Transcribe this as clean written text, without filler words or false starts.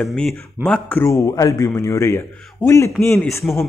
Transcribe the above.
بنسميه macroalbuminuria، والاتنين اسمهم.